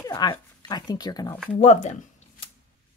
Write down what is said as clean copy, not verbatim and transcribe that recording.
I think you're going to love them.